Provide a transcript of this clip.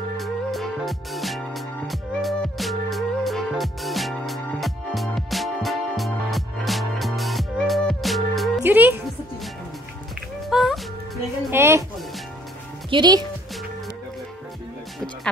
Cutie? Oh. Hey. Cutie? कुछ।